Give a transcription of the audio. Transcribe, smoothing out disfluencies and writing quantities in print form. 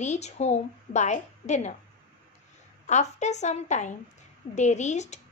Reach home by dinner. After some time, they reached